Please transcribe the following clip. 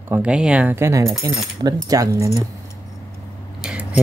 Còn cái này là cái nọc đánh trần này nè.